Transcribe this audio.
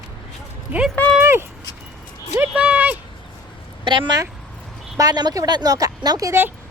Good bye, good bye. ബ്രഹ്മ, ബാ, നമുക്കിവിടെ നോക്കാം. നമുക്കിതേ.